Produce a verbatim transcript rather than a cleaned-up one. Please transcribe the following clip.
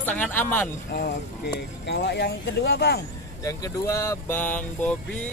Sangat aman. Oke, kalau yang kedua, Bang? Yang kedua Bang Bobi.